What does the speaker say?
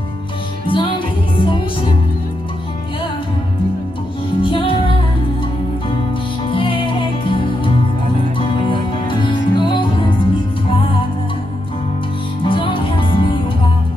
Don't be so shy. You're right. Don't cast me, Father. Don't cast me.